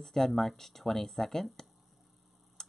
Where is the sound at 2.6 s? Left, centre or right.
Centre.